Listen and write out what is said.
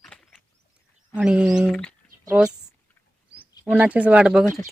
आणि रोज उन्हाचीच वाट बघत होती.